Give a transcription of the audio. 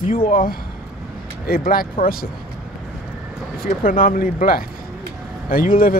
You are a black person, if you're predominantly black and you live